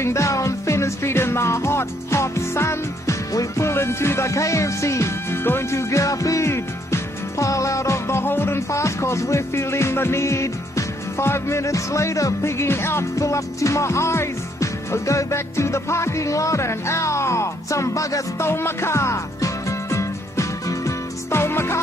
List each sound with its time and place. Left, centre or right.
0.0 s music: left
13.2 s music: left
18.5 s music: left